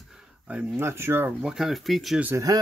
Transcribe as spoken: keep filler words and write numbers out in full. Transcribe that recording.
I'm not sure what kind of features it has.